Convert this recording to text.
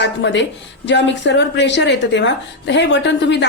आतमध्ये, जेव्हा मिक्सरवर प्रेशर येतं तेव्हा. तर हे बटन तुम्ही